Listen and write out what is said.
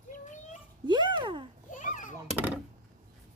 Yeah. That's one.